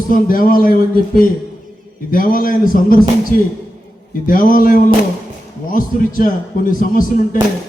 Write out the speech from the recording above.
దేవాలయం అని చెప్పి ఈ దేవాలయాన్ని సందర్శించి ఈ దేవాలయంలో వాస్తురీత్యా కొన్ని సమస్యలుంటే.